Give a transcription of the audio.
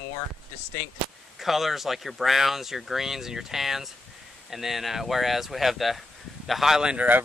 More distinct colors like your browns, your greens, and your tans. And then whereas we have the Highlander over.